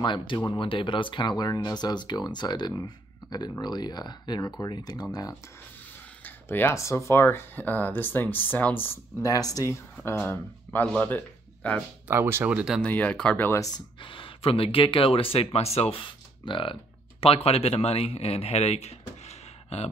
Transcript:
Might do one one day, but I was kind of learning as I was going, so I didn't record anything on that. But yeah, so far this thing sounds nasty. I love it. I wish I would have done the CarbLS from the get-go. Would have saved myself probably quite a bit of money and headache.